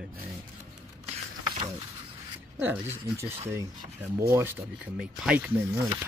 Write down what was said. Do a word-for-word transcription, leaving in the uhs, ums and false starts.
Dang. But whatever, just interesting. And more stuff you can make. Pikeman, you know the.